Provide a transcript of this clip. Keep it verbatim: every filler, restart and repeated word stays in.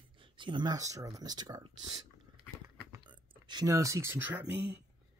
Is he the master of the mystic arts? She now seeks to trap me.